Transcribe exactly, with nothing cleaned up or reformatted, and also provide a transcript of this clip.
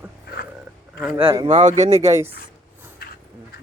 Anda, mao gyud ni guys.